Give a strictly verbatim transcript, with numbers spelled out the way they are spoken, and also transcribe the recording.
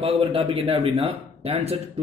பார்க்க போகிற டாபிக் என்ன அப்படின்னா டான்செட்.